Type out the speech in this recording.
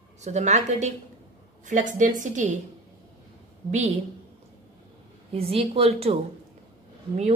So the magnetic flux density B is equal to mu.